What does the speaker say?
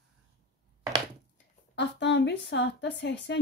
Avtomobil saatda 80